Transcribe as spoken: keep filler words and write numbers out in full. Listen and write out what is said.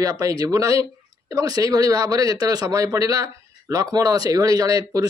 ପାଇଁ ଯିବୁ ନାହିଁ। ଏବଂ ସେଇଭଳି ଭାବରେ ଯେତେବେଳେ ସମୟ ପଡ଼ିଲା, ଲକ୍ଷ୍ମଣ ସେଇଭଳି ଜଣେ ପୁରୁଷ।